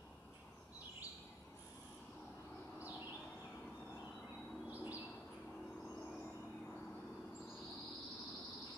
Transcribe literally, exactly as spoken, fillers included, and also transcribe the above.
(no speech)